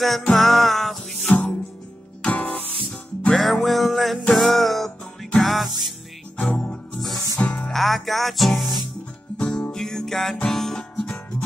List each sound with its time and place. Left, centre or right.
0.0 s music: centre
2.2 s music: centre
3.3 s music: centre
6.3 s music: centre